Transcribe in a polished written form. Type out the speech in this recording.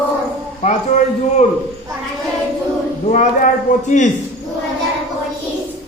5ই June 2025।